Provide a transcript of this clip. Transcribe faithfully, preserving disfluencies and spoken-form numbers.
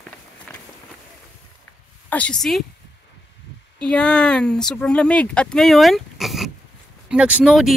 As you see, yan, sobrang lamig. At ngayon, nag-snow dito.